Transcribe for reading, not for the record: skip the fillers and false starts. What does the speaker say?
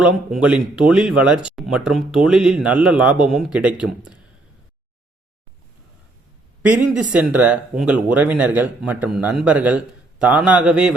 உங்களின் தொழில் வளர்ச்சி மற்றும் தொழிலில் நல்ல லாபமும் கிடைக்கும். பிரிந்து சென்ற உங்கள் உறவினர்கள் மற்றும் நண்பர்கள் தானாகவே.